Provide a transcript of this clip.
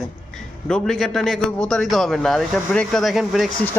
ডুপ্লিকেটটা নিয়ে কেউ প্রতারিত হবেন না। আর এটা ব্রেকটা দেখেন, ব্রেক সিস্টেম।